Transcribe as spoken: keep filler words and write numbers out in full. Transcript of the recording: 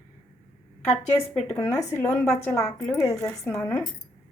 Cut చేసి పెట్టుకున్న Ceylon బచ్చల ఆకులు వేసేస్తున్నాను.